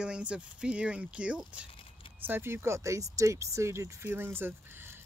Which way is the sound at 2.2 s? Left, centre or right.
Right.